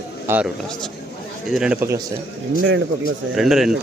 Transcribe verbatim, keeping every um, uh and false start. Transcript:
ఆరు లాస్ట్. ఇది రెండు పక్కలు వస్తాయి? రెండు రెండు పక్కల వస్తాయి. రెండు రెండు.